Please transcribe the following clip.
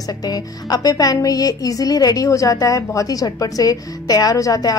सकते हैं। अप्पे पैन में ये इजीली रेडी हो जाता है, बहुत ही झटपट से तैयार हो जाता है।